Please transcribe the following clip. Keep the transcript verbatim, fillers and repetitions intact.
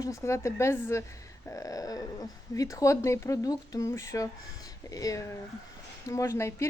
Можна сказати, безвідходний продукт, тому що е, можна і пір.